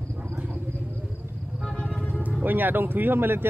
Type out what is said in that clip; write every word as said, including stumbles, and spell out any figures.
Ôi nhà Đồng Thúy hôm nay lên trên.